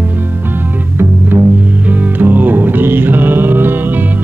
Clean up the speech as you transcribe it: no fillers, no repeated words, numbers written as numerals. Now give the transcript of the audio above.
โทษทีหา